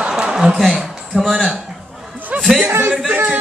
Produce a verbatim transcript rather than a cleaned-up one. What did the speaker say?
Okay, come on up. Finn from Adventure.